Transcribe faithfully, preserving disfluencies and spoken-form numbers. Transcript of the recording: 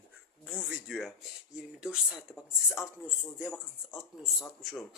Bu videoya yirmi dört saatte bakın siz atmıyorsunuz diye bakın siz atmıyorsunuz atmış oluyorum.